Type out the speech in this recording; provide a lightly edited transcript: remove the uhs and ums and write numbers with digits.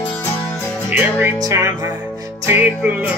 Every time I take a look.